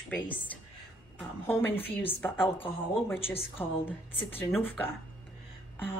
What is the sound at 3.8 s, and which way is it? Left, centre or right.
A woman's voice, centre.